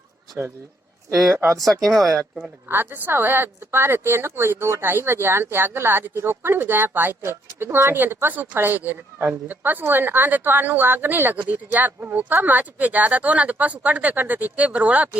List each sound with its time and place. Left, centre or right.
1.5 s speech: centre
2.6 s speech: right